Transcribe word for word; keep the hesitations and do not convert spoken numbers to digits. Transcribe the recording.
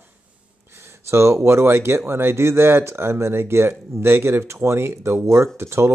So what do I get when I do that? I'm gonna get negative twenty, the work, the total.